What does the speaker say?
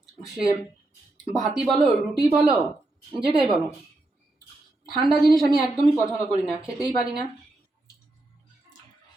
সে ভাতই বলো, রুটি বলো, যেটাই বলো, ঠান্ডা জিনিস আমি একদমই পছন্দ করি না, খেতেই পারি না।